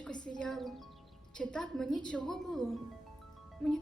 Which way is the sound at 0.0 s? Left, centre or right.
Centre.